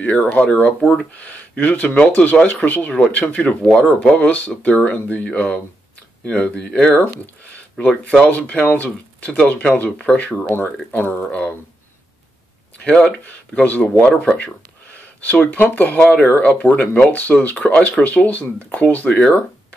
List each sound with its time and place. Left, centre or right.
0.0 s speech: left
3.3 s speech: centre
12.7 s speech: left
14.0 s speech: centre
15.0 s speech: left
16.0 s speech: centre
16.3 s speech: left
19.0 s speech: centre